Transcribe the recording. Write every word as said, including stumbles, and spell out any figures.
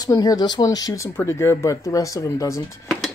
Here, this one shoots him pretty good, but the rest of them doesn't.